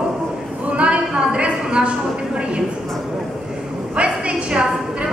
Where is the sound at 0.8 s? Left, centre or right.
Right.